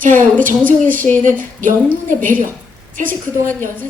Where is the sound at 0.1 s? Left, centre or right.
Left.